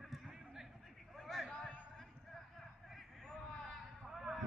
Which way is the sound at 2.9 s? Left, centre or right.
Centre.